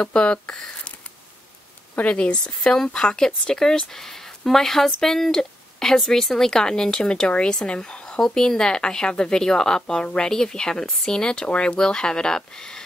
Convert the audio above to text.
Notebook. What are these? Film pocket stickers. My husband has recently gotten into Midoris, and I'm hoping that I have the video up already if you haven't seen it, or I will have it up.